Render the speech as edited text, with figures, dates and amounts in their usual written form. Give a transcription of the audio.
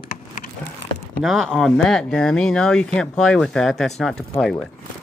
Not on that, dummy. No, you can't play with that. That's not to play with.